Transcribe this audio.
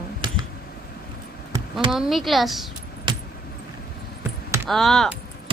మా mummy class.